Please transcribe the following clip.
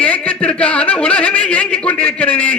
ஏக்கத்திற்காக உலகமே இயங்கிக் கொண்டிருக்கிறது.